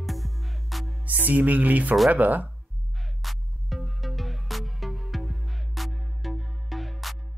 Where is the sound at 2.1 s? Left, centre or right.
Right.